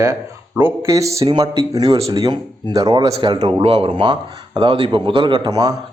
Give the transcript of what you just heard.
Lokesh cinematic யூனிவர்ஸ்லேயும் இந்த Rolex character உருவா வருமா? அதாவது இப்போ முதல் கட்டமாக